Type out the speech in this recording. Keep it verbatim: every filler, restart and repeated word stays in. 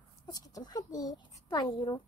Aç kızım hadi. Süt pandiyorum.